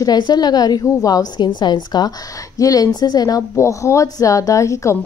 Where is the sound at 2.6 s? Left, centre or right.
Left.